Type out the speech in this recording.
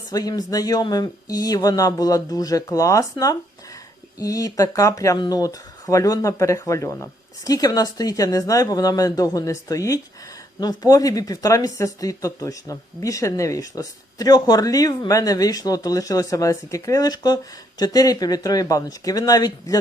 Своїм знайомим, і вона була дуже класна. І така прям, ну, от, хвальона-перехвальона. Скільки вона стоїть, я не знаю, бо вона в мене довго не стоїть. Ну, в погрібі 1,5 місяця стоїть, то точно. Більше не вийшло. З трьох орлів в мене вийшло, то лишилося малесеньке крилишко, 4 півлітрові баночки. Ви навіть для